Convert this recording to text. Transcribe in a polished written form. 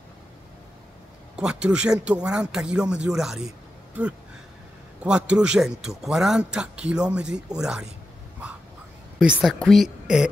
440 km orari. 440 km orari. Mamma mia. Questa qui è